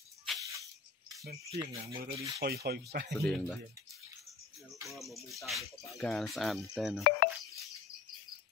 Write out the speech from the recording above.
មានភ្លៀងណាមើលទៅដូចហុយហុយផ្សាយ ស្តៀងដែរ ការស្អាតមែនតើ។